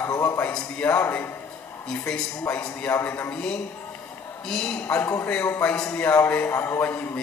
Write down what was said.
@paisviable y Facebook País Viable también, y al correo paisviable@gmail.